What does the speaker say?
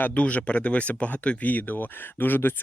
Дуже передивився багато відео, дуже до цього.